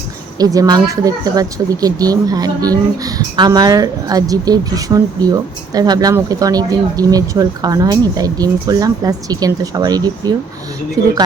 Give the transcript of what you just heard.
এই যে মাংস দেখতে পাচ্ছ, ওদিকে ডিম। হ্যাঁ, ডিম আমার জিতের ভীষণ প্রিয়, তাই ভাবলাম ওকে তো অনেকদিন ডিমের ঝোল খাওয়ানো হয়নি, তাই ডিম করলাম, প্লাস চিকেন তো সবারই প্রিয়। শুধু।